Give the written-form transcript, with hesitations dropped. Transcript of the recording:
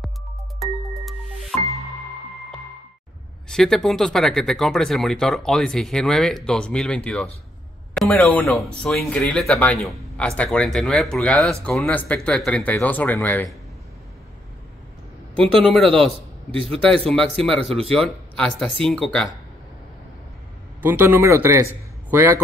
7 puntos para que te compres el monitor Odyssey G9 2022. Número 1. Su increíble tamaño, hasta 49 pulgadas con un aspecto de 32 sobre 9. Punto número 2. Disfruta de su máxima resolución hasta 5K. Punto número 3. Juega con